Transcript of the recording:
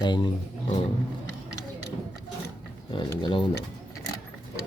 Lining. Oo. Ayan, nagalaw na.